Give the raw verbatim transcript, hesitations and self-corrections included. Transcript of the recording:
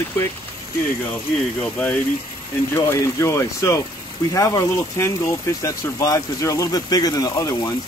Quick. Here you go, here you go, baby. Enjoy, enjoy. So we have our little ten goldfish that survived because they're a little bit bigger than the other ones.